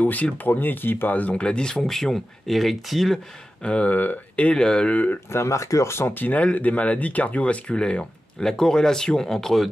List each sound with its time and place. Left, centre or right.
0.0 s speech: left
1.3 s speech: centre
3.6 s speech: left
3.9 s speech: left
4.6 s speech: centre
4.9 s speech: left
5.3 s speech: left
6.1 s speech: left; by 9.7 s centre